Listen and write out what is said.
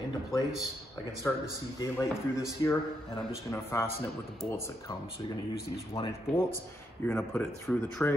Into place. I can start to see daylight through this here, and I'm just gonna fasten it with the bolts that come. So you're gonna use these 1-inch bolts. You're gonna put it through the tray.